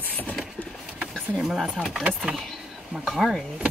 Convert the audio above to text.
Because I didn't realize how dusty my car is.